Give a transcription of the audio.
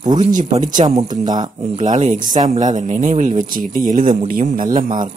புரிஞ்சு படித்தா மட்டும்தான் உங்களால் எக்ஸாமில் அதை நினைவில் வச்சுக்கிட்டு எழுத முடியும், நல்ல மார்க்.